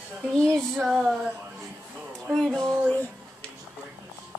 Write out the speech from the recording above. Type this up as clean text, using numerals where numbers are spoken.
And here's three dually.